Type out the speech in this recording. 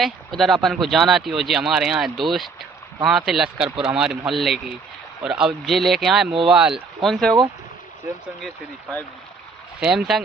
उधर अपन को जाना थी। और जी हमारे यहाँ दोस्त कहाँ से, लश्करपुर हमारे मोहल्ले की। और अब जी लेके आए मोबाइल, कौन से हो? Samsung A3 5G। Samsung।